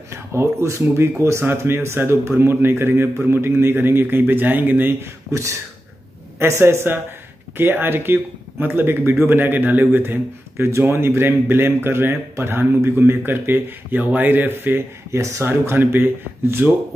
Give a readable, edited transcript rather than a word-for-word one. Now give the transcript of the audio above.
और उस मूवी को साथ में शायद वो प्रमोट नहीं करेंगे, प्रमोटिंग नहीं करेंगे, कहीं पे जाएंगे नहीं, कुछ ऐसा ऐसा KRK मतलब एक वीडियो बना के डाले हुए थे कि John Ibrahim blame कर रहे हैं पठान मूवी को मेकर पे या YRF पे या शाहरुख खान पे, जो।